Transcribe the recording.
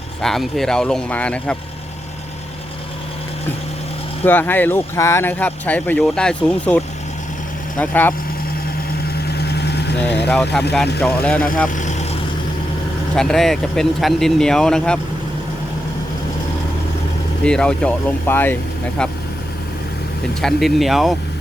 ตามที่เราลงมานะครับ เพื่อให้ลูกค้านะครับใช้ประโยชน์ได้สูงสุดนะครับ นี่เราทำการเจาะแล้วนะครับ ชั้นแรกจะเป็นชั้นดินเหนียวนะครับ ที่เราเจาะลงไปนะครับ เป็นชั้นดินเหนียว